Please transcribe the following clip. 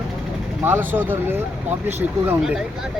మాల సోదరులు పాపులేషన్ ఎక్కువగా ఉండేది.